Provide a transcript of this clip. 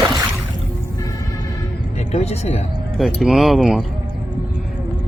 একটা বেঁচেছে গা। কি মনে হয় তোমার?